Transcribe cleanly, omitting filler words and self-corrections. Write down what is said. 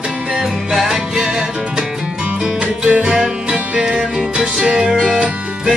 Been back yet. If it hadn't have been for Sarah.